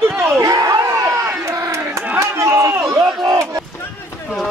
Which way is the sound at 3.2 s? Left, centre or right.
Right.